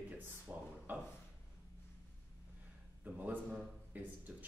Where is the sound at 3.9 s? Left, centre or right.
Right.